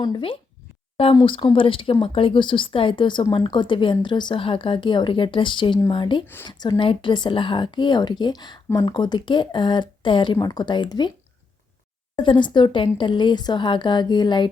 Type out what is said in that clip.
ಕೊಂಡ್ವಿ. ಎಲ್ಲ ಮುಗಿಸ್ಕೊಂಬರೋಷ್ಟಿಗೆ ಮಕ್ಕಳಿಗೂ ಸುಸ್ತಾಯಿತು. ಸೊ ಮನ್ಕೋತೀವಿ ಅಂದರು. ಸೊ ಹಾಗಾಗಿ ಅವರಿಗೆ ಡ್ರೆಸ್ ಚೇಂಜ್ ಮಾಡಿ, so night dress ಎಲ್ಲ ಹಾಕಿ ಅವರಿಗೆ ಮನ್ಕೋದಕ್ಕೆ ತಯಾರಿ ಮಾಡ್ಕೋತಾ ಇದ್ವಿ ಅನ್ನಿಸ್ತು ಟೆಂಟಲ್ಲಿ. ಸೊ ಹಾಗಾಗಿ ಲೈಟ್.